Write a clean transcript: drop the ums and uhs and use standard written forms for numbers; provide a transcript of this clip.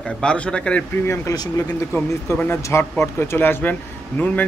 1200 টাকার এই প্রিমিয়াম কালেকশনগুলো কিন্তু কেউ মিস করবেন না, ঝটপট করে চলে আসবেন নূর।